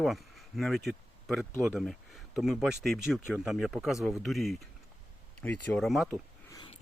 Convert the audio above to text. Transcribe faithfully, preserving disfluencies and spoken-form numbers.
Навіть от перед плодами. То ми бачите, і бджілки, он там я показував, дуріють від цього аромату.